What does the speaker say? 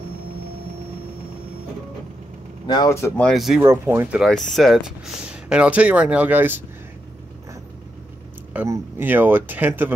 Now it's at my 0 point that I set. And I'll tell you right now, guys, I'm, you know, a tenth of a